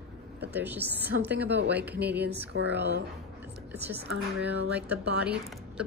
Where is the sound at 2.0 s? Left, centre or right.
Right.